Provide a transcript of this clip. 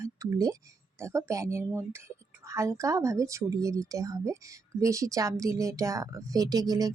তুলে দেখো প্যানের মধ্যে একটু হালকাভাবে ছড়িয়ে দিতে হবে। বেশি চাপ দিলে এটা ফেটে গেলে।